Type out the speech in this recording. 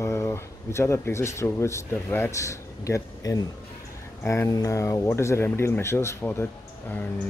Which are the places through which the rats get in, and what is the remedial measures for that, and